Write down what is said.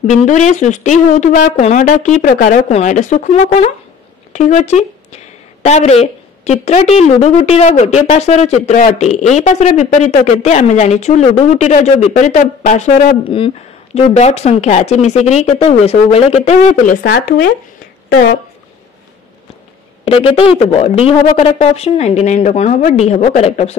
ବିନ୍ଦୁରେ ସୃଷ୍ଟି ହେଉଥିବା କୋଣଟା କି ପ୍ରକାର କୋଣ? ଏଇଟା ସୂକ୍ଷ୍ମ କୋଣ। ଠିକ ଅଛି। ତାପରେ ଚିତ୍ରଟି ଲୁଡୁ ଗୋଟିର ଗୋଟିଏ ପାର୍ଶ୍ୱର ଚିତ୍ର ଅଟେ। ଏହି ପାର୍ଶ୍ୱର ବିପରୀତ କେତେ? ଆମେ ଜାଣିଛୁ ଲୁଡୁ ଗୋଟିର ଯୋଉ ବିପରୀତ ପାର୍ଶ୍ୱର ଯୋଉ ଡଟ୍ ସଂଖ୍ୟା ଅଛି ମିଶିକିରି କେତେ ହୁଏ? ସବୁବେଳେ କେତେ ହୁଏ ପିଲେ? 7 ହୁଏ। ତ ଏଇଟା କେତେ ହେଇଥିବ? ଡି ହବ କରେକ୍ଟ ଅପସନ। 99ର କଣ ହବ? ଡି ହବ କରେକ୍ଟ ଅପସନ।